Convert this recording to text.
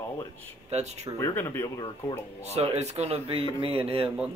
College. That's true. We're going to be able to record a lot. So it's going to be me and him on